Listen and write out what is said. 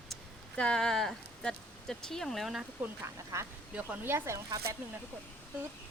จะเที่ยงแล้วนะทุกคนค่ะนะคะ เดี๋ยวขออนุญาตใส่รองเท้าแป๊บหนึ่งนะทุกคนตึ๊ด